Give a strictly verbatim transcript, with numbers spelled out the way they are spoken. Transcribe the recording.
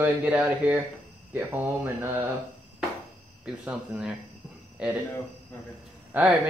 Go ahead and get out of here, get home, and uh, do something there. Edit. No. Okay. All right, man.